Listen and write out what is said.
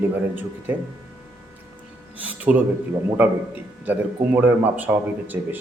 লিভারের ঝুঁকিতে স্থূল ব্যক্তি বা মোটা ব্যক্তি, যাদের কোমরের মাপ স্বাভাবিকের চেয়ে বেশি।